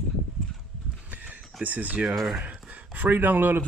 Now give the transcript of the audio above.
This is your free download of